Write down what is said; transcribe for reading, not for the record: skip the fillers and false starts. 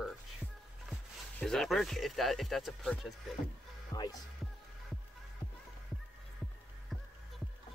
Perch. Is that a perch? If that's a perch, that's big. Nice.